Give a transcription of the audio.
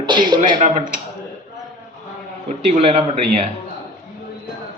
பொட்டிக்குள்ளே என்ன பண்ணுறீங்க?